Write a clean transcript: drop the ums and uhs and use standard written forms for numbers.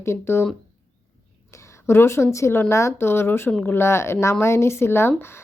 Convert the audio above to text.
কিন্তু রসুন ছিল না, তো রসুনগুলা নামায় নিছিলাম।